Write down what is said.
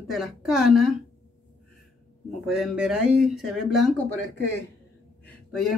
De las canas, como pueden ver ahí, se ve blanco, pero es que estoy en